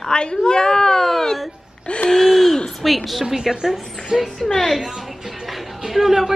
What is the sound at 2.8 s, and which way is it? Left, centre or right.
Speech, centre.